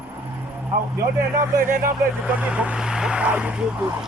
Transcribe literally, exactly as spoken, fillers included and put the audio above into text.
เอาเดี๋ยวแนะนำเลยแนะนำเลยตอนนี้ผมผมถ่ายยูทูบอยู่.